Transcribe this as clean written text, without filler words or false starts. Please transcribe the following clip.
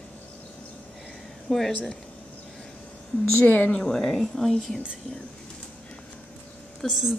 Where is it? January. Oh, you can't see it. This is